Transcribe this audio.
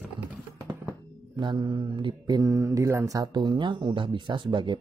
Dan di pin di LAN satunya udah bisa sebagai